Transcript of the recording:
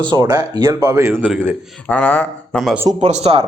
தனுஷோட இயல்பாகவே இருந்திருக்குது. ஆனால் நம்ம சூப்பர் ஸ்டார்.